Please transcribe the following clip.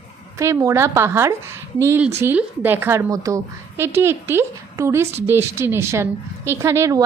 মোড়া পাহাড়, নীল ঝিল দেখার মতো। এটি একটি ট্যুরিস্ট ডেস্টিনেশন। এখানের।